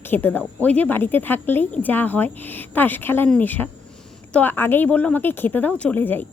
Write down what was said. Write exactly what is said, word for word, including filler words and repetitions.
খেতে দাও। ওই যে বাড়িতে থাকলেই যা হয়, তাস খেলার নেশা। তো আগেই বললো আমাকে খেতে দাও, চলে যাই।